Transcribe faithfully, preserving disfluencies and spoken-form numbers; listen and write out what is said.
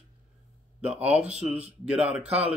The officers get out of college.